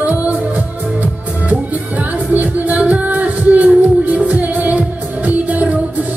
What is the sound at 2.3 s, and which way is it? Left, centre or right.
Music, right.